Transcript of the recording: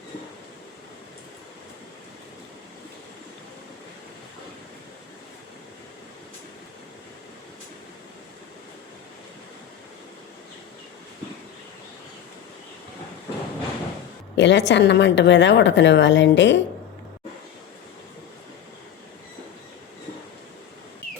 ఇలా చిన్న మంట మీద ఉడకనివ్వాలండి.